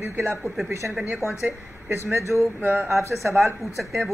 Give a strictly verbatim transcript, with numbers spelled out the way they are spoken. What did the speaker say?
के लिए आपको प्रिपरेशन करनी है, कौन से इसमें जो आपसे सवाल पूछ सकते हैं।